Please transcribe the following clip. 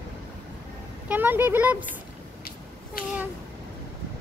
Come on, baby loves. Ayan.